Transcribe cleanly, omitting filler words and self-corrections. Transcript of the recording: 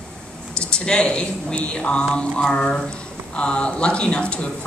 Today, we are lucky enough to have